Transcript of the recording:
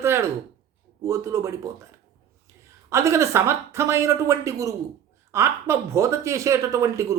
గోతులో పడిపోతారు. అందుకని సమర్థమైనటువంటి గురువు, ఆత్మబోధ చేసేటటువంటి గురువు.